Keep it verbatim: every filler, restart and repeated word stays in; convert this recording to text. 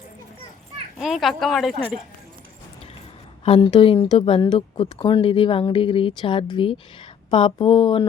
ಹ್ಞೂ, ಕಕ್ಕ ಮಾಡೈತೆ ನೋಡಿ. ಅಂತೂ ಇಂತೂ ಬಂದು ಕುತ್ಕೊಂಡಿದ್ದೀವಿ, ಅಂಗಡಿಗೆ ರೀಚ್ ಆದ್ವಿ. ಪಾಪು.